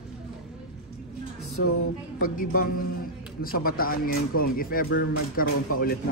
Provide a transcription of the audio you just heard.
So, pag ibang nasa Bataan ngayon, Kong, if ever magkaroon pa ulit.